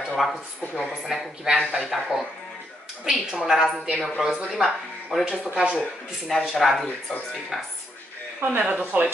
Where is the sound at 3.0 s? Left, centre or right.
Centre.